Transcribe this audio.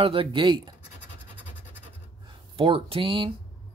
Out of the gate. 14.